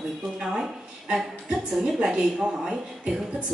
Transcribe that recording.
Việt Hương nói. Thích sữa nhất là gì? Câu hỏi thì Hương thích sữa.